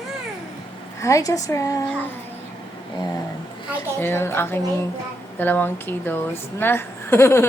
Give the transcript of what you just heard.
Hi, Jezreel! Hi. Ayan. Hi guys. Yung aking dalawang kiddos na.